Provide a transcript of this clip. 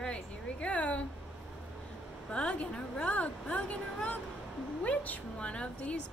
All right, here we go. Bug in a rug, bug in a rug. Which one of these